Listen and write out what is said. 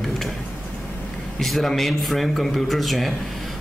Computer है। इसी तरह main frame computers जो हैं।